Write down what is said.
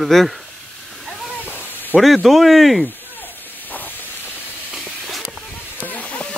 There. What are you doing?